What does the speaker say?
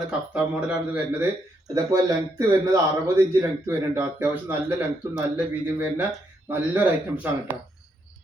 Kaftan മോഡലാണ് ഇത് വരുന്നത്. അതേപോലെ ലെങ്ത് വരുന്നത് 60 ഇഞ്ച് ലെങ്ത് വരുന്നുണ്ട്. അത്യാവശ്യം നല്ല ലെങ്ത്തും നല്ല വീതിയും വരുന്ന നല്ലൊരു ഐറ്റംസ് ആണ് കേട്ടോ.